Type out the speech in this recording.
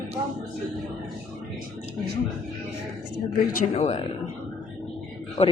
Extra virgin oil.